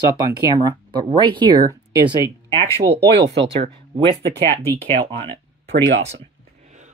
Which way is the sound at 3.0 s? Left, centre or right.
Right.